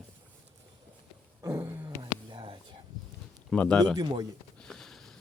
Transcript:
Ай, блядь. Мадара. Люди мої.